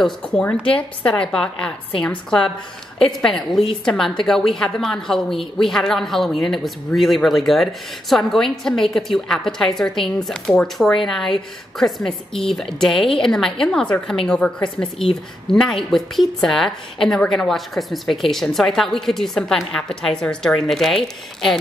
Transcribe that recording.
Those corn dips that I bought at Sam's Club. It's been at least a month ago. We had them on Halloween. We had it on Halloween and it was really, really good. So I'm going to make a few appetizer things for Troy and I Christmas Eve day. And then my in-laws are coming over Christmas Eve night with pizza. And then we're gonna watch Christmas Vacation. So I thought we could do some fun appetizers during the day and